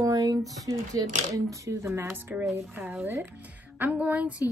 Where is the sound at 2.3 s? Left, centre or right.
Right.